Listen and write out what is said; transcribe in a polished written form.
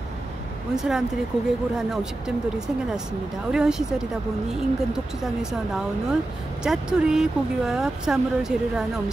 온 사람들이 고객으로 하는 음식점들이 생겨났습니다. 어려운 시절이다 보니 인근 독주장에서 나오는 짜투리 고기와 부산물을 재료로 하는